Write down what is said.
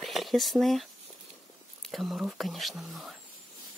Прелестные. Комаров, конечно, много.